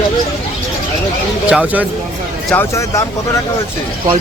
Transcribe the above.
চাউ চাউয়ের দাম কত টাকা হয়েছে?